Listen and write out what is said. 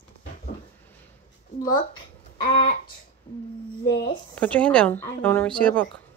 Look at this. Put your hand down. I want to see the book.